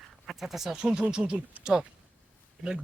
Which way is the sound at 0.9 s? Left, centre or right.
Right.